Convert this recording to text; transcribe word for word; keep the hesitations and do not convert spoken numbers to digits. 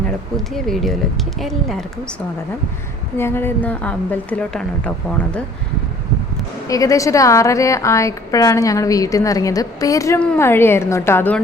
ഞങ്ങളുടെ പുതിയ വീഡിയോയിലേക്ക് എല്ലാവർക്കും സ്വാഗതം. ഞങ്ങളിന്ന് അമ്പലത്തിലോട്ടാണ് കേട്ടോ പോണത്. ഏകദേശം ഒരു ആറര ആയപ്പോഴാണ് ഞങ്ങൾ വീട്ടിൽ നിന്ന് ഇറങ്ങിയത്. പെരും മഴയായിരുന്നു കേട്ടോ. അതുകൊണ്ട്.